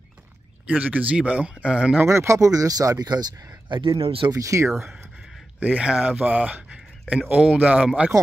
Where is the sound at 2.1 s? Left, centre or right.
Right.